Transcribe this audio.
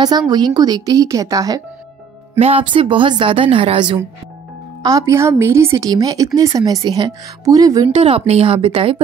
सांग वुयिंग को देखते ही कहता है, मैं आपसे बहुत ज़्यादा नाराज़ हूँ। आप यहाँ मेरी सिटी में इतने समय से हैं, पूरे विंटर आपने यहाँ बिताए, पर